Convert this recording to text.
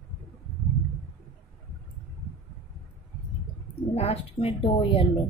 Last में 2 yellow.